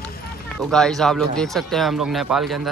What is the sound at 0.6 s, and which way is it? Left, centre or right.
Speech, centre.